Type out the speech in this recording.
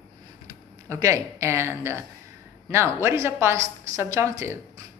Okay, and now, what is a past subjunctive?